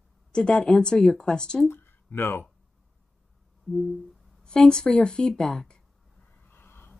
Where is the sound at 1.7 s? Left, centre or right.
Left.